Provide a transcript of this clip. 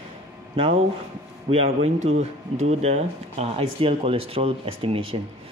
Now we are going to do the HDL cholesterol estimation.